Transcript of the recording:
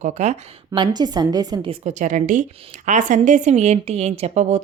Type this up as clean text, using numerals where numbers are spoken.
ఒక మంచి సందేశం తీసుకొచ్చారండి. ఆ సందేశం ఏంటి, ఏం చెప్పబోతున్నారు?